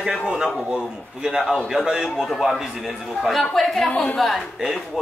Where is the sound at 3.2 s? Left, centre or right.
Centre.